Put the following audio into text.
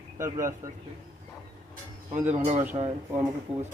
তারপরে আস্তে আস্তে আমাদের ভালোবাসা হয়, ও আমাকে প্রপোজ।